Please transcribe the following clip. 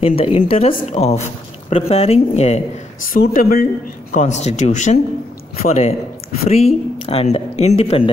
In the interest of preparing a suitable constitution for a free and independent.